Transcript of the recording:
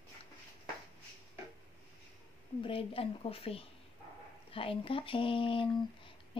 Bread and coffee. Kain, kain.